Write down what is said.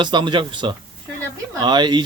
Damlayacak yoksa. Şöyle yapayım mı? Ay.